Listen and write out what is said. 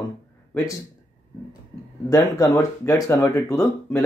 which then gets converted to the